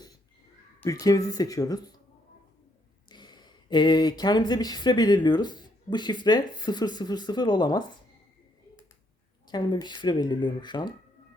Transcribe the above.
Ülkemizi seçiyoruz. Kendimize bir şifre belirliyoruz. Bu şifre 000 olamaz. Kendime bir şifre belirliyorum şu an.